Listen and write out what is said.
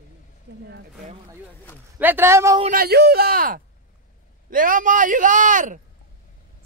¡Le traemos una ayuda! ¡Le vamos a ayudar!